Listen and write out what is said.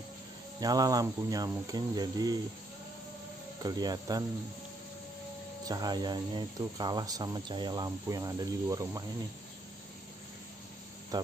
Nyala lampunya mungkin, jadi kelihatan cahayanya itu kalah sama cahaya lampu yang ada di luar rumah ini.